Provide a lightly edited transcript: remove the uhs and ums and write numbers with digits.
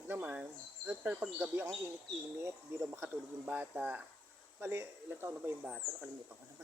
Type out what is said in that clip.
Naman, pero pag gabi ang init-init, di na makatulog yung bata. Bali, ilang taon na ba yung bata? Nakalimutan ko na.